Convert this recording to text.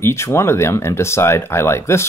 each one of them and decide, I like this